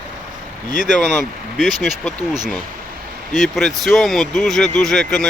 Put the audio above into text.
Їде вона більш ніж потужно. І при цьому дуже-дуже економічно.